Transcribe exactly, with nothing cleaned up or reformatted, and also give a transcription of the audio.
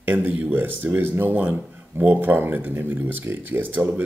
In the U S. There is no one more prominent than Henry Louis Gates. He has television.